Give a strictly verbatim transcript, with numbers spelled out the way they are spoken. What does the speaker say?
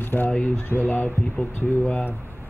Values to allow people to uh,